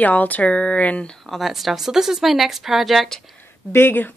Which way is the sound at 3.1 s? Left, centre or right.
Centre.